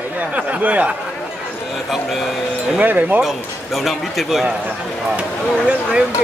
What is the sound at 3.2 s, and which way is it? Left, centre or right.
Speech, centre.